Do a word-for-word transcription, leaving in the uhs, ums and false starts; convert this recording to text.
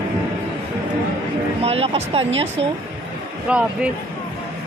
Mahal na kastanyas, oh. Grabe.